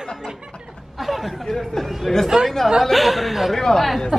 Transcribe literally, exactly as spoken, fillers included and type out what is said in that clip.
Nestorina, dale, Nestorina, arriba.